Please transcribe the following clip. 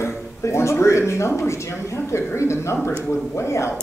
Orange But if you look at the Bridge. numbers, Jim, you have to agree the numbers would way out.